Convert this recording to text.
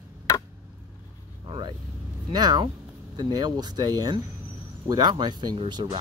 All right, now the nail will stay in without my fingers around.